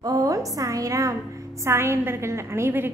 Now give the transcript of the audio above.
ஓம் சாய்ராம். சாயன்பர்கள் அனைவருக்கும்.